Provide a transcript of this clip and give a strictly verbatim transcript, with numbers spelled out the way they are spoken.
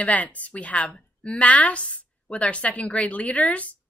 Events. We have Mass with our second grade leaders.